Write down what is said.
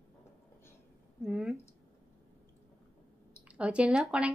Ừ. Ở trên lớp có đánh.